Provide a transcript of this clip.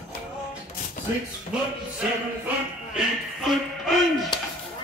6 foot, 7 foot, 8 foot.